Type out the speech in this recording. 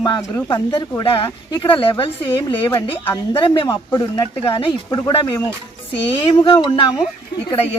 మా గ్రూప్ అందరు కూడా ఇక్కడ లెవెల్స్ ఏం లేవండి, అందరం మేము అప్పుడు ఉన్నట్టుగానే ఇప్పుడు కూడా మేము సేమ్గా ఉన్నాము. ఇక్కడ.